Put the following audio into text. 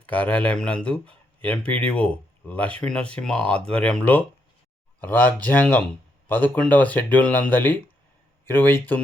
కార్యాలయం నందు ఎంపీడీఓ లక్ష్మీనరసింహ ఆధ్వర్యంలో రాజ్యాంగం 11వ షెడ్యూల్ నందలి 29.